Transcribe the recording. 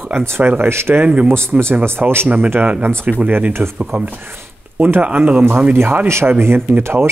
An zwei, drei Stellen. Wir mussten ein bisschen was tauschen, damit er ganz regulär den TÜV bekommt. Unter anderem haben wir die Hardischeibe hier hinten getauscht.